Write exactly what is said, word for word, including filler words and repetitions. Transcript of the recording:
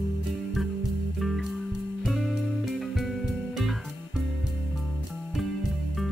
(no speech)